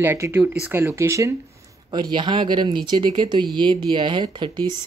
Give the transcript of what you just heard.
Latitude इसका location. और यहाँ अगर हम नीचे देखें तो ये दिया है 37।